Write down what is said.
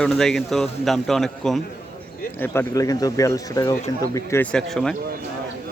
অনুযায়ী কিন্তু দামটা অনেক কম। এই পাটগুলো কিন্তু 4200 টাকাও কিন্তু বিক্রি হয়েছে এক সময়।